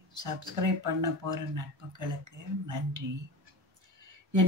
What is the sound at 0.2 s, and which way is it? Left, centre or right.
A woman's voice, right.